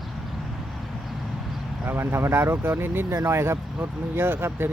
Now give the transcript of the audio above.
ถ้าวันธรรมดารถก็นิดๆหน่อยๆครับรถไม่เยอะครับแถว